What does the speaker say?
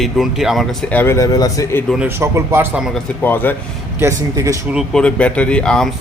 এই ড্রোনটি আমার কাছে অ্যাভেলেবেল আছে। এই ড্রোনের সকল পার্টস আমার কাছে পাওয়া যায়, ক্যাসিং থেকে শুরু করে ব্যাটারি, আর্মস।